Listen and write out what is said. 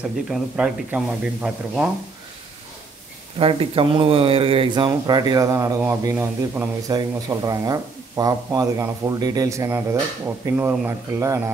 Subject வந்து ப்ராக்டிகம் அப்படின்னு பார்த்துருப்போம். ப்ராக்டிகம்னு இருக்கிற எக்ஸாமும் ப்ராக்டிக்கலாக தான் நடக்கும் அப்படின்னு வந்து இப்போ நம்ம விசாரிக்கும் போது சொல்கிறாங்க. பார்ப்போம், அதுக்கான ஃபுல் டீட்டெயில்ஸ் என்னன்றதை பின்வரும் நாட்களில் நான்.